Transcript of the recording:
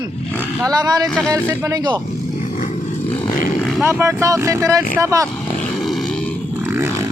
Nalanganin siya kay Elcid Maningo. Napart out si Terence dapat.